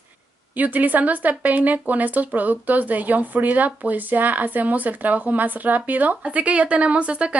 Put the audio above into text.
Y utilizando este peine con estos productos de John Frieda, pues ya hacemos el trabajo más rápido. Así que ya tenemos esta